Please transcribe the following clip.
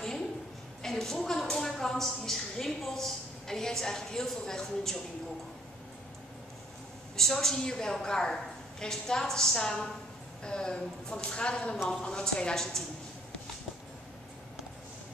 In. En de broek aan de onderkant, die is gerimpeld en die heeft eigenlijk heel veel weg van een joggingbroek. Dus zo zie je hier bij elkaar resultaten staan van de vergaderende man anno 2010.